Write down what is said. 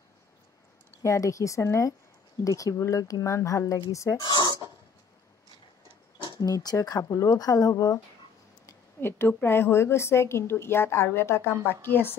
এয়া দেখিছেনে, দেখিবলৈ কিমান ভাল লাগিছে। নিশ্চয় খাবলৈও ভাল হ'ব। এইটো প্ৰায় হৈ গৈছে, কিন্তু ইয়াত আৰু এটা কাম বাকী আছে।